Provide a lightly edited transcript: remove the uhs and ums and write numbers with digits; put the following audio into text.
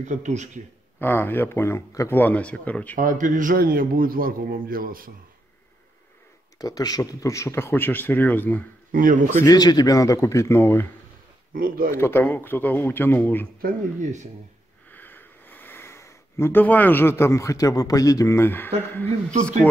Катушки. А, я понял. Как в Ланосе, короче. А опережение будет вакуумом делаться. Да ты что, ты тут что-то хочешь серьезно? Не, ну хочу. Свечи тебе надо купить новые. Ну да. Кто-то утянул уже. Да не есть они. Ну давай уже там хотя бы поедем на Так, блин, тут ты.